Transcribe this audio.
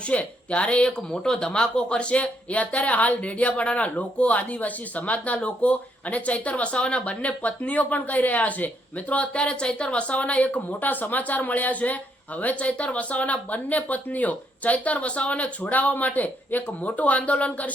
ત્યારે એક મોટો ધમાકો કરશે. એ અત્યારે હાલ ડેડિયાપાડાના લોકો, આદિવાસી સમાજના લોકો અને ચૈતર વસાવાના બંને પત્નીઓ પણ કહી રહ્યા છે. મિત્રો, અત્યારે ચૈતર વસાવાના એક મોટા સમાચાર મળ્યા છે. હવે ચૈતર વસાવાના બંને પત્નીઓ ચૈતર વસાવાને છોડાવવા માટે એક મોટું આંદોલન કરશે.